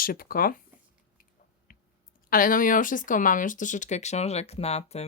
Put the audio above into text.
Szybko. Ale no mimo wszystko mam już troszeczkę książek na tym.